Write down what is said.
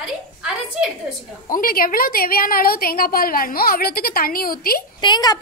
அரைச்சி எடுத்து வச்சுக்கலாம். உங்களுக்கு எவ்வளவு தேவையான அளவு தேங்காய் பால் வேணுமோ அவ்வளோத்துக்கு தண்ணி ஊற்றி தேங்காய்.